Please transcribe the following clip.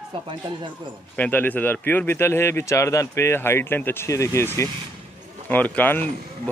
इसका 45,000 रुपये। 45,000। प्योर बीतल है, अभी 4 दांत पे, हाइट लेंथ अच्छी है देखिए इसकी, और कान।